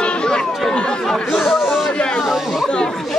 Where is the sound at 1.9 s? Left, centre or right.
Left.